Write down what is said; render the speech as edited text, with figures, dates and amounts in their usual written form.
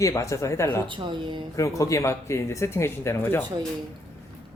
맞춰서 해달라. 그렇죠, 예. 그럼 거기에 맞게 이제 세팅해 주신다는 거죠? 그렇죠, 예.